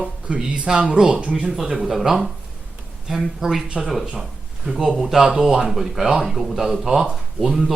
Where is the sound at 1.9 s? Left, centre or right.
Centre.